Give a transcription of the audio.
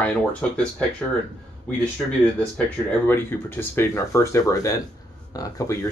Brian Orr took this picture, and we distributed this picture to everybody who participated in our first ever event a couple years.